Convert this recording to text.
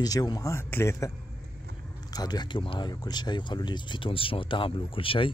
جاو معاه ثلاثة، قعدوا يحكيوا معايا وكل شيء، وقالوا لي في تونس شنو تعملوا وكل شيء.